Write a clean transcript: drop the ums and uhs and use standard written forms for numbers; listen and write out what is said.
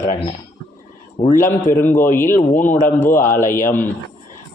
உள்ளம் பெருங்கோயில் ஊனுடம்பு ஆலயம்.